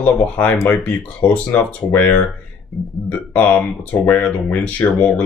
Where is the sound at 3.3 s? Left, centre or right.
Centre.